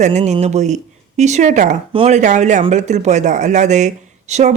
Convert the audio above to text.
തന്നെ നിന്നുപോയി. വിശ്വേട്ടാ, മോള് രാവിലെ അമ്പലത്തിൽ പോയതാ, അല്ലാതെ. ശോഭ.